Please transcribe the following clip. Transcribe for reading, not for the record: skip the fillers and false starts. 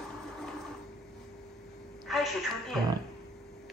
开始充电。